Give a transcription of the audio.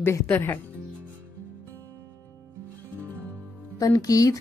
बेहतर है। तनकीद।